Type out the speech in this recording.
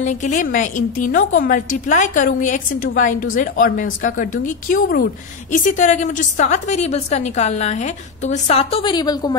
के लिए मैं इन तीनों को मल्टीप्लाई करूंगी x into y into z और मैं उसका कर दूंगी क्यूब रूट। इसी तरह के मुझे 7 वेरिएबल्स का निकालना है तो मैं सातों वेरिएबल को।